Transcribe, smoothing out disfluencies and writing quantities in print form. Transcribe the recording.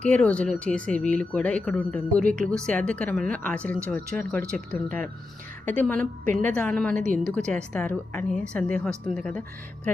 ఒకే రోజులో చేసే వీలు కూడా ఇక్కడ ఉంటుంది. పూర్వీకులకు శ్రాద్ధకర్మలను ఆచరించవచ్చు అని కూడా చెప్తుంటారు. అయితే మనం పిండదానం అనేది ఎందుకు చేస్తారు అని సందేహం వస్తుంది కదా.